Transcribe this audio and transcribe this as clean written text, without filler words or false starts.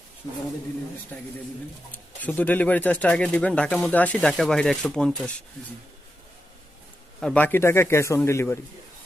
শুধু আমাদের ডেলিভারি চার্জটা আগে দিয়ে দিবেন। শুধু ডেলিভারি চার্জটা আগে দিবেন। ঢাকার মধ্যে 80, ঢাকা বাইরে 150। আর বাকি টাকা cash on delivery.